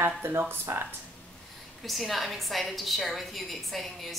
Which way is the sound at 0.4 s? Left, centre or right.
Right.